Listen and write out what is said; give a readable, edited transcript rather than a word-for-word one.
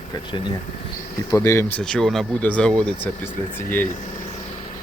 Чи ні. І подивимося, чи вона буде заводитися після цієї.